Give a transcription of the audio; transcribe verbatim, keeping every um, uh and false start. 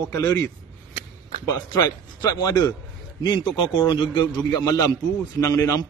Calories. Sebab stripe, stripe pun ada. Ni untuk kau korang jogging, jogging kat malam tu, senang dia nampak.